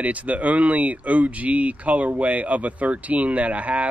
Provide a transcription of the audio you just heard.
It's the only OG colorway of a 13 that I have.